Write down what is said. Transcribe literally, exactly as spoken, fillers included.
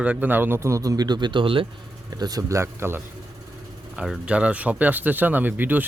রাখবেন আরও নতুন নতুন ভিডিও পেতে হলে। এটা হচ্ছে ব্ল্যাক কালার। আর যারা শপে আসতে চান, আমি ভিডিও।